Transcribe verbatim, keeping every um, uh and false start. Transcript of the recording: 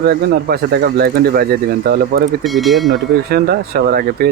রাখবেন আর পাশে থাকা বেল আইকনটি বাজিয়ে দিবেন, তাহলে পরবর্তী ভিডিওর নোটিফিকেশনটা সবার আগে পেয়ে।